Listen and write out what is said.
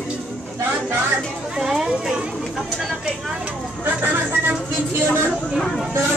Tama sa nang video na.